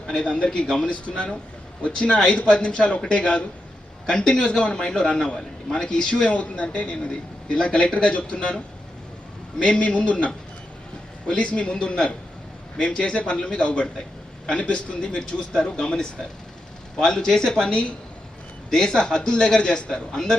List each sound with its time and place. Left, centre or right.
0.2 s a man's voice: left
11.3 s a man's voice: left